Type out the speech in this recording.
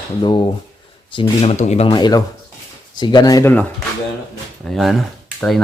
Although, sindi naman tong ibang mga ilaw. Siga na, idol, no? Ayan, try.